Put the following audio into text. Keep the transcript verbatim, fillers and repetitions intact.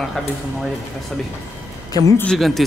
Na cabeça não é, vai saber. Que é muito gigantesco.